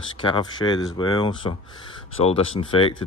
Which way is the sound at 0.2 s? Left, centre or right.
Centre.